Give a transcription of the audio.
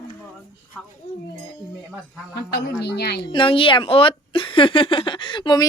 อีแม่มาทาง มันต้องรุ่นใหญ่ น้องเยี่ยมอด บ่มี